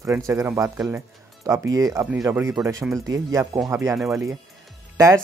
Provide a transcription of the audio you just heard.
Front से अगर हम बात कर लें तो आप ये अपनी रबड़ की प्रोटेक्शन मिलती है, ये आपको वहाँ भी आने वाली है। टायर।